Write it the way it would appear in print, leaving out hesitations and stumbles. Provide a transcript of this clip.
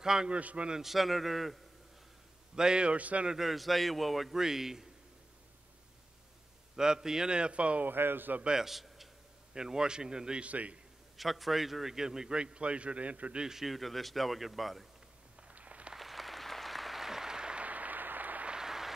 Congressman and senator, they or senators, they will agree that the NFO has the best in Washington, D.C. Chuck Fraser, it gives me great pleasure to introduce you to this delegate body.